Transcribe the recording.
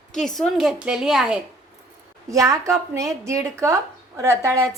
किसून घेतलेली आहे. या कपने 1.5 कप रताळ्याचं.